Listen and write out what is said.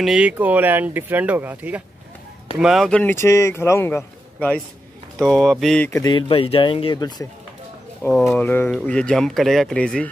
Unique और and different होगा, ठीक है। तो मैं उधर नीचे खड़ा हूँगा गाइस। तो अभी कदील भाई जाएंगे उधर से और ये जंप करेगा क्रेजी।